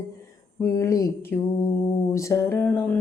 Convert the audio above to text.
വിളിക്കൂ ശരണം.